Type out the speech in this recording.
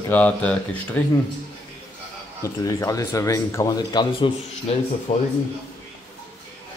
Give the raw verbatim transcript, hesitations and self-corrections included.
Gerade gestrichen. Natürlich alles ein wenig, kann man nicht ganz so schnell verfolgen.